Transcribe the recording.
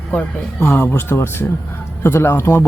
করবে। হ্যাঁ, বুঝতে পারছি। তো তাহলে তোমার।